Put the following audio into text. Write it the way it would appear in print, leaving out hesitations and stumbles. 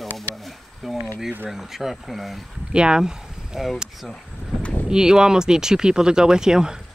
But I don't want to leave her in the truck when I'm out, so. You almost need two people to go with you.